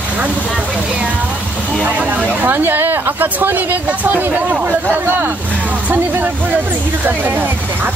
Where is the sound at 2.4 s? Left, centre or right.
Right.